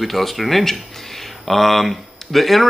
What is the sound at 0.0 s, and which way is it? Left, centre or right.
Speech, centre.